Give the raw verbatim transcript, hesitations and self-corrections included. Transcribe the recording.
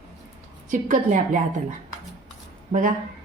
चिपकत नाही आपल्या हाताला. बघा.